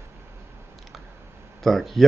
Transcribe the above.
Так, я.